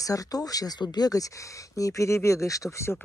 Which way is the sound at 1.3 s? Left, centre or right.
Left.